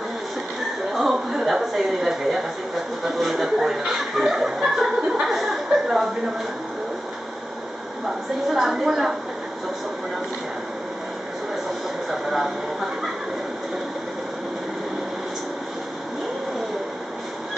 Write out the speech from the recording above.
Oo, Dapat sa'yo nilagay yan kasi katulad ng kulay ng cake mo. Grabe naman. Diba? Sa yung tablet mo lang. Suksok mo lang siya. Kasi suksok mo sa bra mo. Yeah.